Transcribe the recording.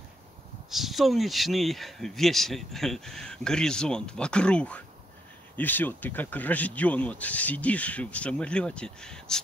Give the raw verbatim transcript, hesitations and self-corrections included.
Солнечный весь горизонт вокруг. И все, ты как рожден, вот сидишь в самолете.